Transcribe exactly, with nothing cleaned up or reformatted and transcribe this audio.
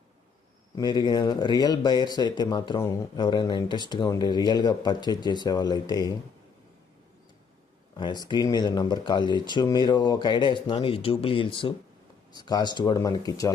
మీరు real buyers అయితే మాత్రం, ఎవరైనా ఇంట్రెస్ట్గా ఉండి రియల్గా పర్చేజ్ చేసే వాళ్ళైతే స్క్రీన్ మీద నెంబర్ కాల్ చేయొచ్చు. మీరు ఒక ఐడియా ఇస్తున్నాను. ఇది Jubilee hills, cost కూడా మనకి చాలా.